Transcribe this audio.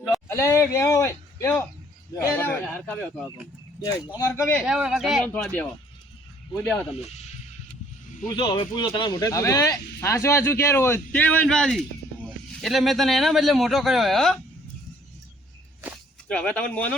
અલે બેહો હોય, બેહો. બે લે હોય. હરખા બેહો થોડા થોડા. અમાર કવે. તમે આમ થોડા બેહો. કોઈ બેહો તમે. પૂછો હવે, પૂછો તમારા મોઢે જ હવે પૂછો. હાસુ હાસુ કે હોય તે હોય ને બાજી, એટલે મેં તને એના બદલે મોટો કર્યો હોય હો. તો હવે તમને મોનો.